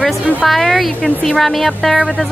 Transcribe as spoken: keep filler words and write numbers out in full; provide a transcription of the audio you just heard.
From fire, you can see Remy up there with his